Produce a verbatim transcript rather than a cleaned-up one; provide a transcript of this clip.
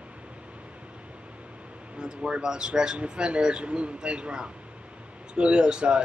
You don't have to worry about scratching your fender as you're moving things around. Let's go to the other side.